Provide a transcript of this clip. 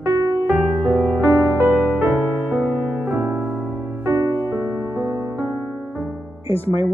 Is my